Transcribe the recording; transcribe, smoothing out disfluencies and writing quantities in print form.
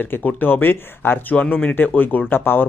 করতে হবে। আর 54 মিনিটে ওই গোলটা পাওয়ার।